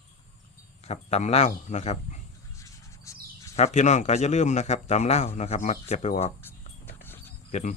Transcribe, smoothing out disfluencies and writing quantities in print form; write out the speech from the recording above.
ครับตำเล่านะครับ ครับพี่น้องก็อย่าลืมนะครับตำเล่านะครับ มักจะไปออก เป็น